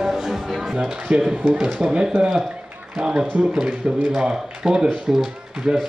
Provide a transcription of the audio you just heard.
Na 4 puta 100 metara. Tamo Čurković dobiva podršku za.